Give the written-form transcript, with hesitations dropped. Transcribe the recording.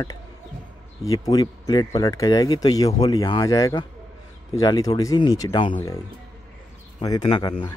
ये पूरी प्लेट पलट के जाएगी तो ये होल यहाँ आ जाएगा, तो जाली थोड़ी सी नीचे डाउन हो जाएगी। बस इतना करना है।